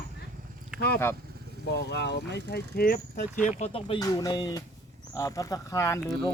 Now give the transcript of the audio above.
ชอบ ครับ บอกเราไม่ใช่เชฟ ถ้าเชฟเขาต้องไปอยู่ในภัตตาคารหรือโรง